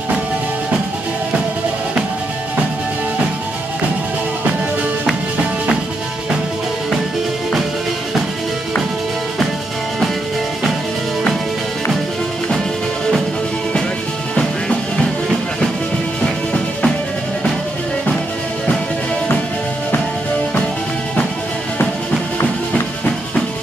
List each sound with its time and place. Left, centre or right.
16.2 s music: centre